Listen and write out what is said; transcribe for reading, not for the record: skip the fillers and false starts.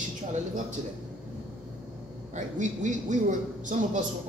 Should try to live up to that. Right? We were, some of us were